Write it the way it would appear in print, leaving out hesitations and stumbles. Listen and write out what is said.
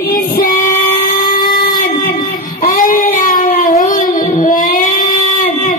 الإنسان علمه البيان.